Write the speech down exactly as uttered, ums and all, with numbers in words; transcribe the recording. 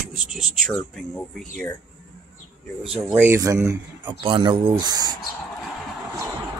It was just chirping over here. There was a raven up on the roof.